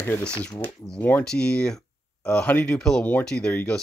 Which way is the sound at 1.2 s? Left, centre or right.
Centre.